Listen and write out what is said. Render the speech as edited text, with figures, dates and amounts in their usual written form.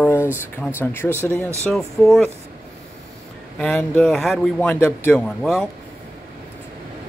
As concentricity and so forth. And how do we wind up doing? Well,